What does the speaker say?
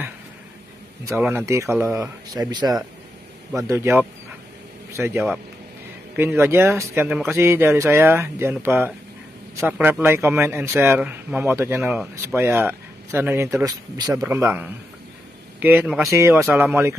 Insya Allah nanti kalau saya bisa bantu jawab, saya jawab. Oke, itu aja. Sekian, terima kasih dari saya. Jangan lupa subscribe, like, comment, and share Mama Auto Channel supaya channel ini terus bisa berkembang. Oke, terima kasih. Wassalamualaikum.